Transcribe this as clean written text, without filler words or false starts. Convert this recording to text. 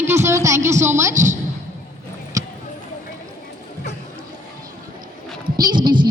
Thank you, sir. Thank you so much. Please be seated.